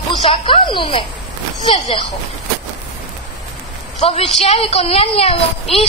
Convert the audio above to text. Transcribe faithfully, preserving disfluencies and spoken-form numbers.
Που θα κάνουμε, δεν δέχομαι. Φοβισιάρικο νιάνιαρο.